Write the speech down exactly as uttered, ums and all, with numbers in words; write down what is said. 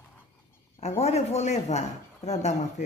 Agora eu vou levar para dar uma